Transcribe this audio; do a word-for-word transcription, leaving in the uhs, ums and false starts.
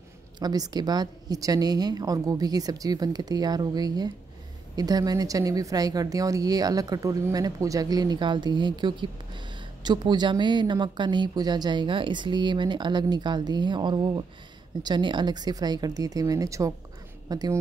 अब इसके बाद ये चने हैं और गोभी की सब्ज़ी भी बनके तैयार हो गई है। इधर मैंने चने भी फ्राई कर दिए और ये अलग कटोरी भी मैंने पूजा के लिए निकाल दी हैं, क्योंकि जो पूजा में नमक का नहीं पूजा जाएगा इसलिए मैंने अलग निकाल दिए हैं और वो चने अलग से फ्राई कर दिए थे मैंने, छोक मतलब।